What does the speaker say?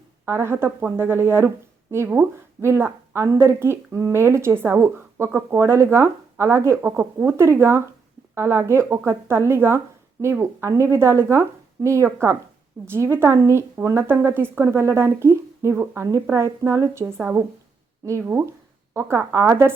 అర్హత పొందగలిగారు. నీవు వీళ్ళ అందరికీ మేలు చేశావు. ఒక కోడలిగా, అలాగే ఒక కూతురిగా, అలాగే ఒక తల్లిగా నీవు అన్ని విధాలుగా నీ యొక్క జీవితాన్ని ఉన్నతంగా తీసుకొని వెళ్ళడానికి నీవు అన్ని ప్రయత్నాలు చేశావు. నీవు ఒక ఆదర్శ.